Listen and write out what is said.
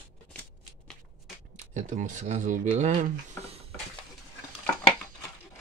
Это мы сразу убираем.